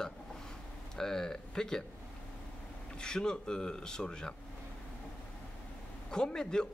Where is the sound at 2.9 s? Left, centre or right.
Centre.